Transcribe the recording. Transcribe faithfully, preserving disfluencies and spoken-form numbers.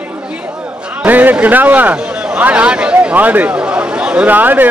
இது கிடாவா? ஆடு. ஒரு ஆடு.